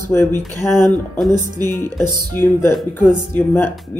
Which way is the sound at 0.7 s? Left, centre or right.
Centre.